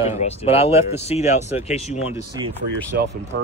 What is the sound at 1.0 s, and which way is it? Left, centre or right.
Speech, centre.